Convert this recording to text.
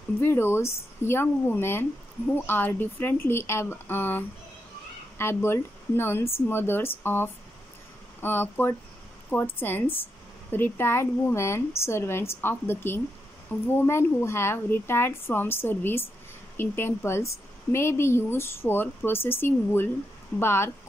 Widows, young women who are differently abled, nuns, mothers of courtesans, retired women, servants of the king, women who have retired from service in temples may be used for processing wool, bark,